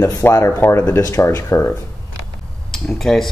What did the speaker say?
The flatter part of the discharge curve. Okay, so